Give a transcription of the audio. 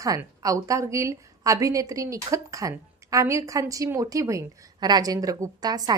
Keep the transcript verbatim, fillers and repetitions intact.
खान, अवतार गिल, अभिनेत्री निखत खान, आमिर खानची मोठी बहीण, राजेंद्र गुप्ता.